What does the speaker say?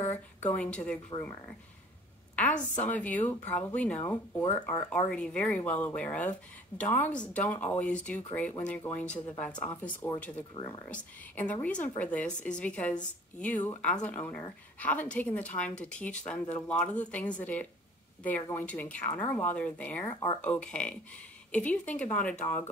Going to the groomer. As some of you probably know or are already very well aware of, dogs don't always do great when they're going to the vet's office or to the groomers. And the reason for this is because you, as an owner, haven't taken the time to teach them that a lot of the things that they are going to encounter while they're there are okay. If you think about a dog